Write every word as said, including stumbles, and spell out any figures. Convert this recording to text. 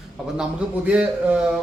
അപ്പം നമുക്ക് പുതിയ.